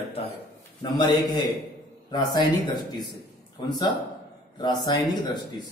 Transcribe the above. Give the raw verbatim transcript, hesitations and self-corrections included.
जाता है। नंबर एक है रासायनिक दृष्टि से। कौन सा? रासायनिक दृष्टि से।